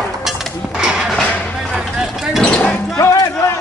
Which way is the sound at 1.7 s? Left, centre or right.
Centre.